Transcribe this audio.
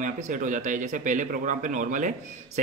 यहाँ पे सेट हो जाता है। जैसे पहले प्रोग्राम पे नॉर्मल है,